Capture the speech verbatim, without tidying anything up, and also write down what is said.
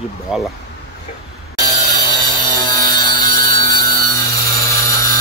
De bola.